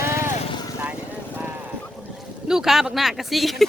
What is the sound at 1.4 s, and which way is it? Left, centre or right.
Boat, right.